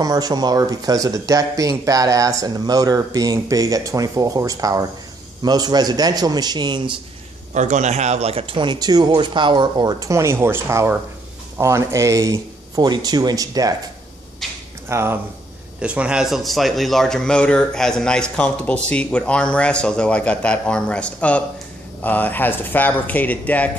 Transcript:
Commercial mower because of the deck being badass and the motor being big at 24 horsepower. Most residential machines are going to have like a 22 horsepower or a 20 horsepower on a 42-inch deck. This one has a slightly larger motor, has a nice comfortable seat with armrests, although I got that armrest up. Has the fabricated deck.